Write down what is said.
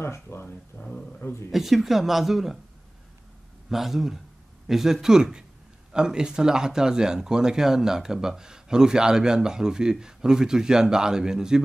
ناشتوانێت. ئەی چی بکە؟ معذورە، معذورە. ئێستا تورک ئەم ئیستلاحە تازەیان کۆنەکەیان ناکە بە حروفی عەرەبیان بە حروفی تورکیان بە عەرەبیان نووسی.